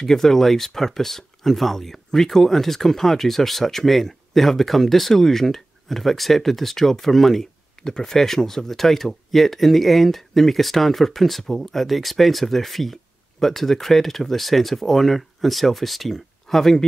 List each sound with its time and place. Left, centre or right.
0.0 s speech: centre
7.8 s a sound: left
8.1 s speech: centre